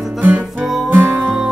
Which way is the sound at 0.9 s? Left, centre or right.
Right.